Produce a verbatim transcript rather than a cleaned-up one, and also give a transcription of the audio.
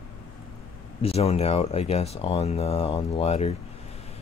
zoned out, I guess, on, uh, on the ladder.